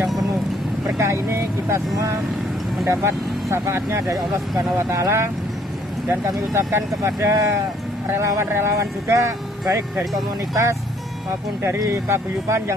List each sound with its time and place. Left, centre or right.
0.9 s speech: right
11.8 s speech: right